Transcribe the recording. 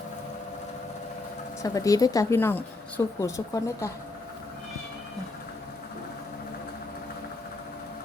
สวัสดีด้วยจ้ะพี่น้อง สู่ผู้สู่คนด้วยจ้ะ